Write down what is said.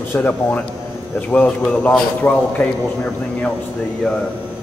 Set up on it, as well as with a lot of the throttle cables and everything else. The